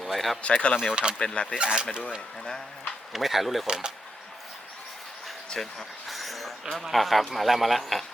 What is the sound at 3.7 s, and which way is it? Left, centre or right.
Speech, centre.